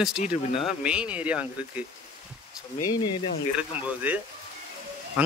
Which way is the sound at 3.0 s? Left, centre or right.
Left.